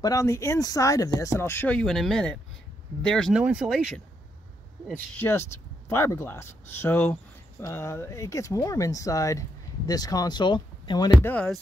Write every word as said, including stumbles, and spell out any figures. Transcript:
But on the inside of this, and I'll show you in a minute, there's no insulation. It's just fiberglass. So uh, it gets warm inside this console, and when it does,